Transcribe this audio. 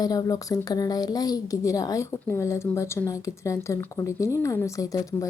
Vlogs ಇನ್ ಕನ್ನಡ. ಎಲ್ಲ ಹೇಗಿದ್ದೀರಾ? I hope ನೀವೆಲ್ಲ ತುಂಬ ಚೆನ್ನಾಗಿದ್ದೀರಾ ಅಂತ ಅಂದ್ಕೊಂಡಿದ್ದೀನಿ. ನಾನು ಸಹಿತ ತುಂಬ.